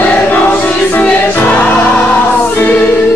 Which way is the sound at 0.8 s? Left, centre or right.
Left.